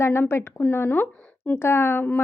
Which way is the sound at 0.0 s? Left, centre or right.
Left.